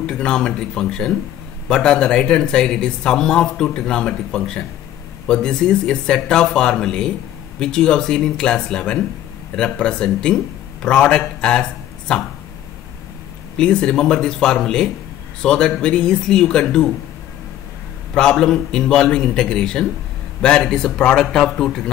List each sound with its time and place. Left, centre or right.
0.0 s a man's voice: centre
13.6 s speech: centre
18.1 s speech: centre